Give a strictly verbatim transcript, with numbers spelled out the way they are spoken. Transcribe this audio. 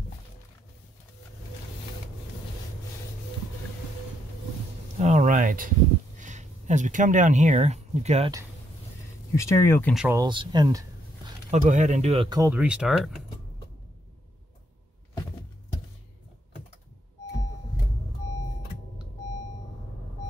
All right, as we come down here, you've got your stereo controls, and I'll go ahead and do a cold restart.